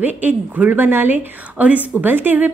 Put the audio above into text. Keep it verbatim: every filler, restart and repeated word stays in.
एक घुल बना लें और इस उबलते हुए।